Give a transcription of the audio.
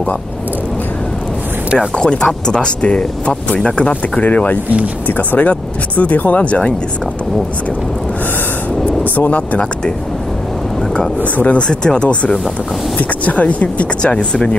が。いや、ここにパッと出してパッといなくなってくれればいいっていうか、それが普通デフォなんじゃないんですかと思うんですけど、そうなってなくて、なんかそれの設定はどうするんだとか、 picture in picture にするに。